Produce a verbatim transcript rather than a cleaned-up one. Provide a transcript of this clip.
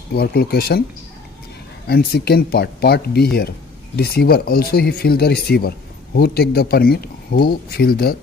Work location. And second part, part B here, receiver, also he fill the receiver, who take the permit, who fill the.